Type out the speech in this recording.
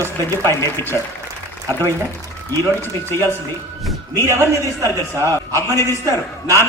వస్తుందని చెప్పి ఆయన నేర్పించాడు. అర్థమైందా? ఈ రోజు నుంచి మీరు చేయాల్సింది, మీరెవరిని ఎదిరిస్తారు తెలుసా? అమ్మని ఎదిరిస్తారు, నాన్న.